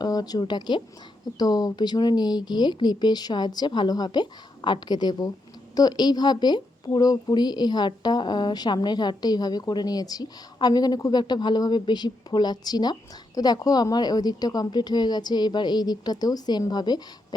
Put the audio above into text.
চুলটাকে তো পেছনে নিয়ে গিয়ে ক্লিপের সাহায্যে ভালোভাবে আটকে দেব। তো এইভাবে পুরোপুরি এই হেয়ারটা, সামনের হেয়ারটা এইভাবে করে নিয়েছি। আমি এখানে খুব একটা ভালোভাবে বেশি ফোলাচ্ছি না। তো দেখো আমার ওই দিকটা কমপ্লিট হয়ে গেছে। এবার এই দিকটাতেও সেমভাবে।